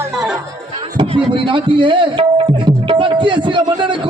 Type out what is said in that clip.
சத்தியபுரி நாட்டிலே சத்தியசீல மன்னனுக்கு.